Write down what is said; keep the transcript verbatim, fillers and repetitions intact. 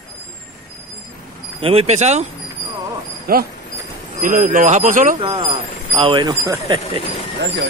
¿No es muy pesado? No. ¿No? ¿Sí lo, lo bajamos solo? Ah, bueno. Gracias.